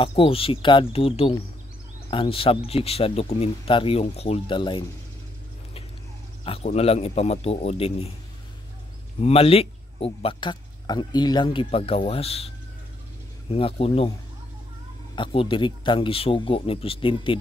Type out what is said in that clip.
Ako si Ka Dudong, ang subject sa dokumentaryong Hold the Line. Ako na lang ipamatuod dinhi. Mali ug bakak ang ilang gipagawas nga kuno ako direktang gisugo ni Presidente.